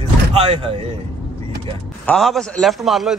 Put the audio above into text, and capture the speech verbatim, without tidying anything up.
आए हाय, ठीक है। हाँ हाँ बस लेफ्ट मार लो।